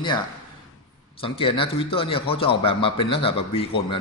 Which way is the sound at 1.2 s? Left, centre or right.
Centre.